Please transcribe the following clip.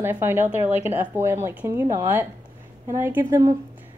And I find out they're like an F-boy, I'm like, can you not? And I give them